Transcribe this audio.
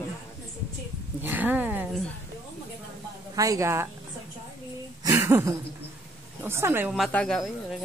Yan. Hi, ga. Usan may mata ga? Uy.